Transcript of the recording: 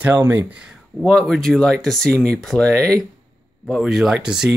Tell me, what would you like to see me play? What would you like to see